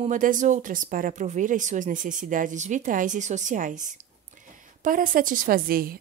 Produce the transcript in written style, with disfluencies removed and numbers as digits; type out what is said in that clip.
Uma das outras para prover as suas necessidades vitais e sociais. Para satisfazer